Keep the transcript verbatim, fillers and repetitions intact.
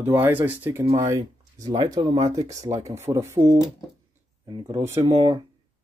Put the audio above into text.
Otherwise, I stick in my slight aromatics like Amphora Full and Grosse Mort.